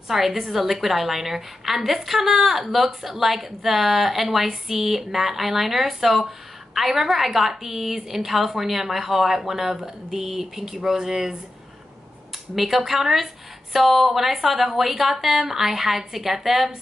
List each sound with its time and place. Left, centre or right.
0.1 s a woman's voice: centre
12.5 s a woman's voice: centre